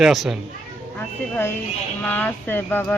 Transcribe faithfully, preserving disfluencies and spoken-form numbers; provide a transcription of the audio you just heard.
আছেন? আছে ভাই, মা আছে, বাবা।